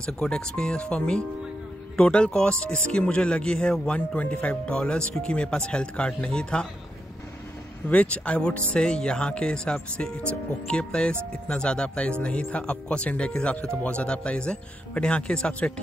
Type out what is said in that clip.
It's a good experience for me. Total cost इसकी मुझे लगी है $125 क्योंकि मेरे पास हेल्थ कार्ड नहीं था, विच I would say यहाँ के हिसाब से it's okay price, इतना ज़्यादा प्राइस नहीं था। ऑफकोर्स इंडिया के हिसाब से तो बहुत ज़्यादा प्राइस है, बट यहाँ के हिसाब से।